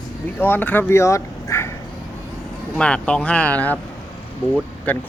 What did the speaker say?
วีออสนะครับวีออส หมากตองห้านะครับ บูทกัน